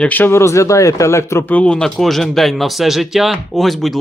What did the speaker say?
Якщо ви розглядаєте електропилу на кожен день на все життя, ось, будь